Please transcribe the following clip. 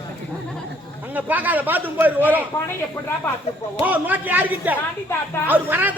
அங்க பார்க்காத, பாத்ரூம் போயிரு வரும். பணம் எப்படிடா பாத்து போவோம்? ஓ, நோட்ல யாருக்கு? காந்தி தாத்தா. அவர் வராத.